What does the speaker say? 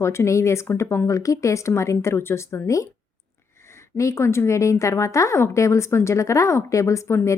నెయ్యి వేసుకుంటే పొంగల్కి టేస్ట్ మరింత రుచి వస్తుంది. నెయ్యి కొంచెం వేడైన తర్వాత 1 టేబుల్ స్పూన్ జీలకర్ర, 1 టేబుల్ స్పూన్.